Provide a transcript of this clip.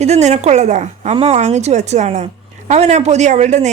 ഇത് നിനക്കുള്ളതാ, അമ്മ വാങ്ങിച്ചു വെച്ചതാണ്. അവൻ ആ പൊതി അവളുടെ